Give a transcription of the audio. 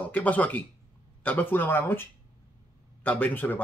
¿Qué pasó aquí? Tal vez fue una mala noche. Tal vez no se preparó.